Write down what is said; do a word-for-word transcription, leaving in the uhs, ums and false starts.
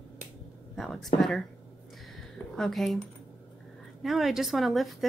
That looks better. Okay, now I just want to lift this.